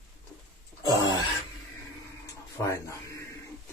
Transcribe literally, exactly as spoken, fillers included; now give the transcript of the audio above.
Ах, файно.